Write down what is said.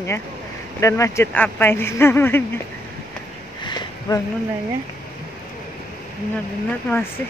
Dan masjid apa ini namanya? Bangunannya benar-benar masih.